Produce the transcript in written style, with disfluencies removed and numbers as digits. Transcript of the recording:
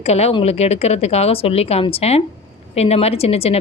உங்களுக்கு எடுக்கிறதுக்காக சொல்லி காமிச்சேன். இப்போ இந்த மாதிரி சின்ன சின்ன.